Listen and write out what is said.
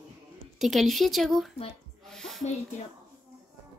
T'es qualifié, Thiago? Ouais. Bah, j'étais là.